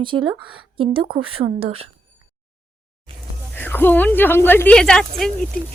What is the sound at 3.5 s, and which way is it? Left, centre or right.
Speech, centre.